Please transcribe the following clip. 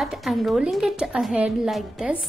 And rolling it ahead like this.